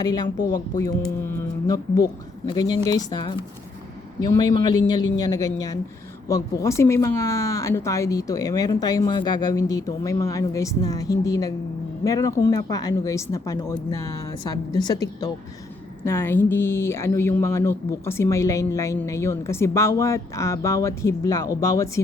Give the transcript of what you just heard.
Lang po, wag po yung notebook na ganyan guys ha. Yung may mga linya-linya na ganyan, wag po. Kasi may mga ano tayo dito eh, meron tayong mga gagawin dito. May mga ano guys na hindi meron akong napaano guys na panood na sabi dun sa TikTok na hindi ano yung mga notebook kasi may line-line na yon. Kasi bawat hibla o bawat